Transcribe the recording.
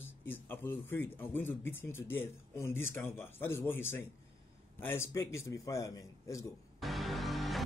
Is Apollo Creed. I'm going to beat him to death on this canvas. That is what he's saying. I expect this to be fire, man. Let's go.